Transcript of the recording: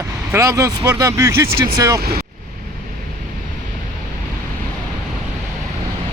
Trabzonspor'dan büyük hiç kimse yoktur.